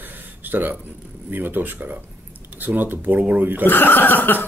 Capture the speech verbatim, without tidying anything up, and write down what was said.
そしたら、三馬投手から、その後ボロボロに行かれた。